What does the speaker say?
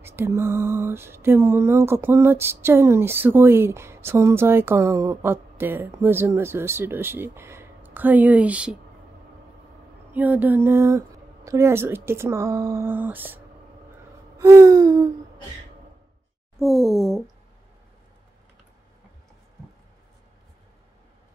してます。でもなんかこんなちっちゃいのにすごい存在感あって、ムズムズするし、かゆいし。やだね。とりあえず行ってきまーす。ぼー。